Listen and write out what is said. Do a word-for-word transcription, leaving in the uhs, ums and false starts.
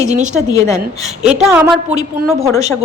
এই জিনিসটা দিয়ে দেন, এটা আমার পরিপূর্ণ ভরসা।